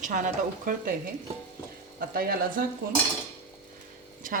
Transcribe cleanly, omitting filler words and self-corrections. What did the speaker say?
छान आता उकळतंय हे. आता याला झाकून छान.